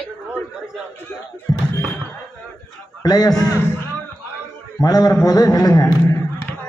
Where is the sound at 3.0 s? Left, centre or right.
Left.